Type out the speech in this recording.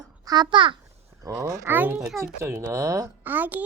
봐봐. 어? 다영이 잘 찍자, 유나. 아기.